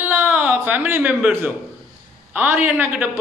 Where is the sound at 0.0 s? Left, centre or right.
Right.